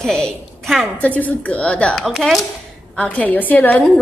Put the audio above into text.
OK，看，这就是隔的，OK，OK，有些人。